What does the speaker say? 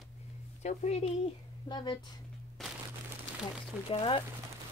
So pretty. Love it. Next we got.